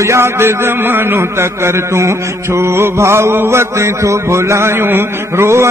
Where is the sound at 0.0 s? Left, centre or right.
Right.